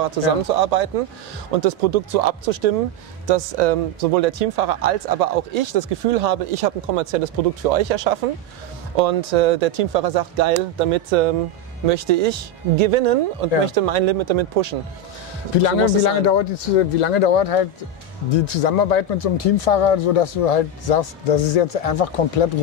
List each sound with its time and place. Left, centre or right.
0.0 s speech: right
11.8 s speech: right
15.6 s speech: left